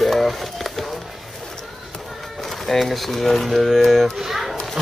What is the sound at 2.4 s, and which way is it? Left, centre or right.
A man's voice, centre.